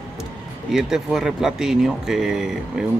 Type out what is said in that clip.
Y este fue Platinio, que es un